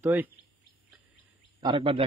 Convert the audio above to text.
তো এই আরেকবার।